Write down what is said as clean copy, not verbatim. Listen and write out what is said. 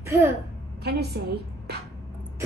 P. Can you say P?